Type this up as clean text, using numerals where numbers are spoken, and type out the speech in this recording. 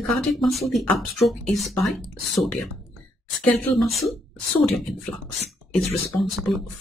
Cardiac muscle, the upstroke is by sodium. Skeletal muscle, sodium influx is responsible.